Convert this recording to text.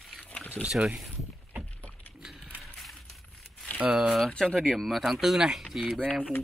Cửa sổ trời. Trong thời điểm tháng 4 này thì bên em cũng